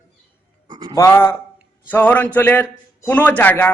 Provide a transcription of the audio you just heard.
বা শহর অঞ্চলের কোনো জায়গা।